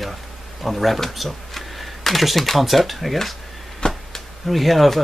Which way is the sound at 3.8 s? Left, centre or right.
Left.